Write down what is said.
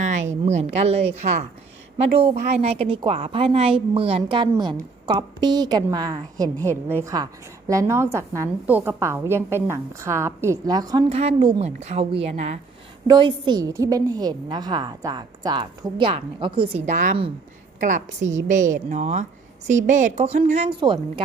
เหมือนกันเลยค่ะ มาดูภายในกันดีกว่า ภายในเหมือนกันเหมือนก๊อปปี้กันมาเห็นเห็นเลยค่ะ และนอกจากนั้นตัวกระเป๋ายังเป็นหนัง calf อีกและค่อนข้างดูเหมือนคาเวียร์นะ โดยสีที่เบนเห็นนะคะจากทุกอย่างเนี่ยก็คือสีดำกลับสีเบจเนาะสีเบจก็ค่อนข้างสวยเหมือนกัน